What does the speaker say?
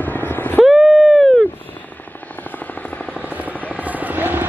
Woo!